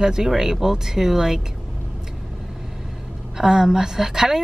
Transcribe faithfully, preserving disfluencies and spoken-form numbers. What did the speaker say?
Because we were able to like um kind of.